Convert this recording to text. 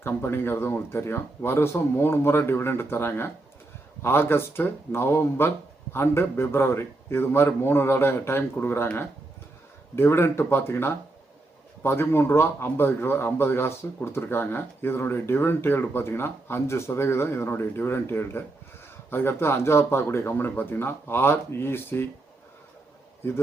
கம்பெனிங்கிறது உங்களுக்கு தெரியும். வருஷம் மூணு முறை டிவிடெண்ட் தராங்க. August, November and பிப்ரவரி, இது மாதிரி மூணு தடவை டைம் கொடுக்குறாங்க. டிவிடெண்ட்டு பார்த்தீங்கன்னா 13 ரூபா 50 காசு கொடுத்துருக்காங்க. இதனுடைய டிவிடெண்ட் ஈல்டு பார்த்தீங்கன்னா 5% இதனுடைய டிவிடெண்ட் ஈல்டு. அதுக்கடுத்து அஞ்சாவது பார்க்கக்கூடிய கம்பெனி பார்த்தீங்கன்னா ஆர்இசி. இது.